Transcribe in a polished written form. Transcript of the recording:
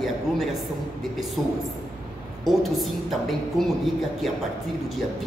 Aglomeração de pessoas. Outro sim também comunica que a partir do dia